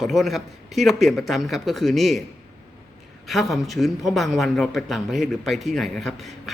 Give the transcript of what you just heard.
ขอโทษนะครับ ที่เราเปลี่ยนประจำนะครับก็คือนี่ ค่าความชื้นเพราะบางวันเราไปต่างประเทศหรือไปที่ไหนนะครับ